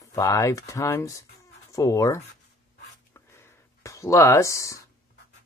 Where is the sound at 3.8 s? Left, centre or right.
Left.